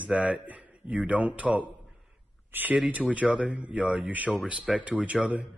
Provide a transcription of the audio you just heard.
That you don't talk shitty to each other. You show respect to each other.